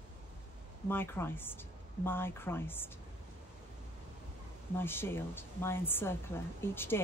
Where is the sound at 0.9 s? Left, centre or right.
Centre.